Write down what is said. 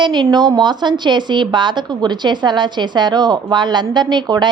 నిన్ను మోసం చేసి బాధకు గురి చేసేలా చేశారో వాళ్ళందరినీ కూడా.